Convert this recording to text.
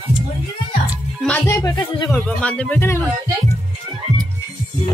মাধ্যমিক পরীক্ষা শেষে করবো, মাধ্যমিক পরীক্ষা না।